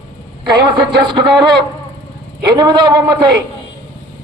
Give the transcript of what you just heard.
కైవసం చేసుకున్నారు. ఎనిమిదవ బహుమతి.